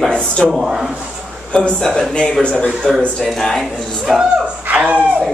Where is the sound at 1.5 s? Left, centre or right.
Left.